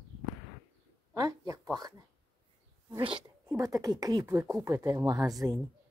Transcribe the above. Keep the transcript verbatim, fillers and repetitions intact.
А, як пахне. Бачите, хіба такий кріп ви купите в магазині?